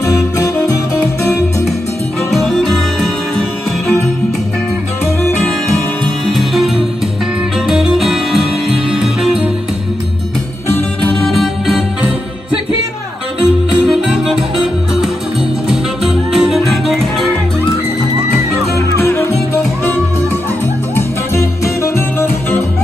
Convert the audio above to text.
Tequila!